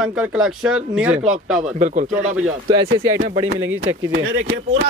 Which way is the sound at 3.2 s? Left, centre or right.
Right.